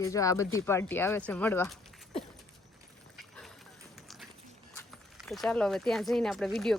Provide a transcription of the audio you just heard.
જો આ બધી પાર્ટી આવે છે મળવા. તો ચાલો, હવે ત્યાં જઈને આપણે વિડીયો.